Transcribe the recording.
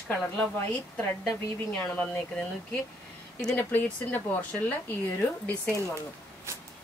കളറിലെ white thread weaving ആണ് വന്നേക്കുന്നത്. നോക്കി, ഇതിന്റെ പ്ലീറ്റ്സിന്റെ പോർഷനിൽ ഈ ഒരു ഡിസൈൻ വന്നു.